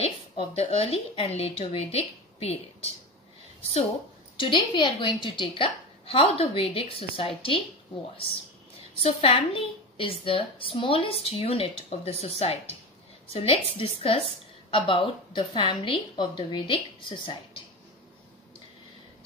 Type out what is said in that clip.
Of the early and later Vedic period. So today we are going to take up how the Vedic society was. So family is the smallest unit of the society. So let's discuss about the family of the Vedic society.